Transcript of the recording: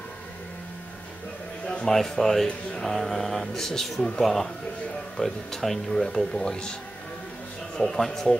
MiFi, and this is Foobar by the Tiny Rebel Boys. 4.4